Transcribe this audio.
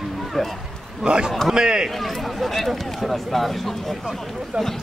My! Coraz starszy.